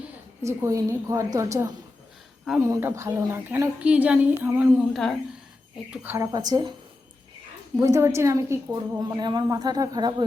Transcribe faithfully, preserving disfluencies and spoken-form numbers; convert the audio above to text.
কিছু করিনি, ঘর দরজা, আর মনটা ভালো না, কেন কি জানি আমার মনটা একটু খারাপ আছে, বুঝতে পারছি না আমি কী করবো, মানে আমার মাথাটা খারাপ হয়ে।